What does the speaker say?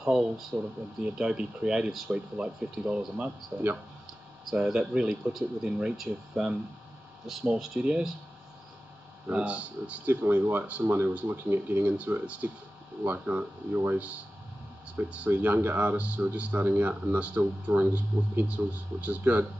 Whole sort of the Adobe Creative Suite for like $50 a month. So, yep. So that really puts it within reach of the small studios. It's definitely like someone who was looking at getting into it. It's like you always expect to see younger artists who are just starting out and they're still drawing just with pencils, which is good.